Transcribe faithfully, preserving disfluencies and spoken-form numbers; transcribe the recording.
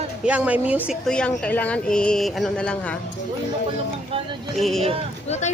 Yang may music to yang kailangan i ano na lang ha. I Wala tayo.